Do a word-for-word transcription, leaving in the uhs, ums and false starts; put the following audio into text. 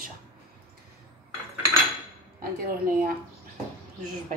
غنديرو هنايا جوج.